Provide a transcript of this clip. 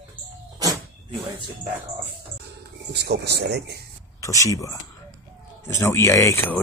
Anyway, let's get back off. Looks copacetic. Toshiba. There's no EIA code.